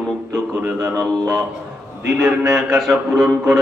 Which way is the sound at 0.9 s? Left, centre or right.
Right.